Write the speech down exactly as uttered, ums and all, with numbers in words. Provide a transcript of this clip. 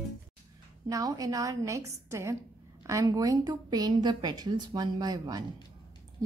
Now in our next step, I am going to paint the petals one by one.